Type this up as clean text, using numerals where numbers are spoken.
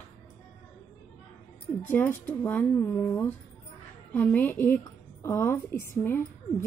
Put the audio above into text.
Just one more, हमें एक और इसमें।